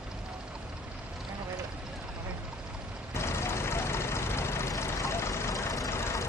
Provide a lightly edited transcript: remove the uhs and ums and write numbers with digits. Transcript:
นั่งไปเลย